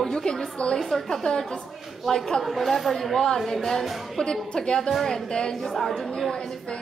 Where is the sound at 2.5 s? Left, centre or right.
Centre.